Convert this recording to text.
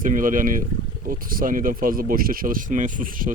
İstemiyorlar. Yani 30 saniyeden fazla boşta çalıştırmayın, susuz.